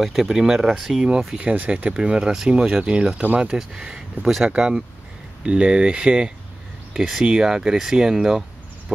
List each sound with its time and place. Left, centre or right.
0.0 s speech: centre
1.3 s speech: right
6.9 s speech: centre